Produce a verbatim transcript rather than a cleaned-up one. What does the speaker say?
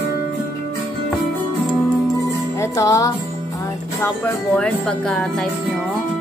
Ito, uh, clapperboard, pagka-type nyo.